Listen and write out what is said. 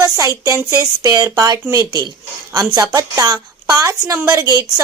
साहित्यांचे spare part मिळतील. आमचा पत्ता 5 नंबर गेट.